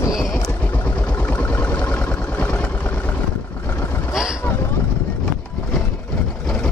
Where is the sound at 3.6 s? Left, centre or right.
Left.